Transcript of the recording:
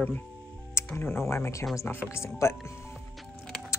I don't know why my camera's not focusing, but